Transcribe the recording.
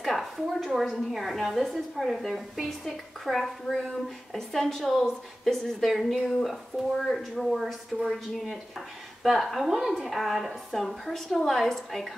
It's got 4 drawers in here. Now this is part of their basic craft room essentials. This is their new 4-drawer storage unit. But I wanted to add some personalized icons.